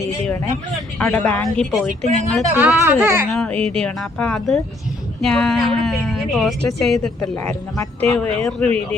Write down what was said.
Video ആണ്. അവിടെ ബാങ്കിൽ പോയിട്ട് ഞങ്ങൾ തിരിച്ച് വരുന്ന വീഡിയോ ആണ്. അപ്പോൾ അത് ഞാൻ പോസ്റ്റ് ചെയ്തിട്ടില്ലായിരുന്നു. മറ്റേ വേറൊരു വീഡിയോ.